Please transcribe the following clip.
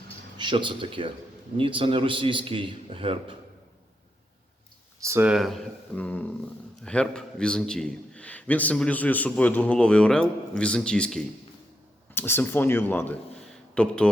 Що це таке? Ні, це не російський герб. Це герб Візантії. Він символізує собою двоголовий орел візантійський, симфонію влади. Тобто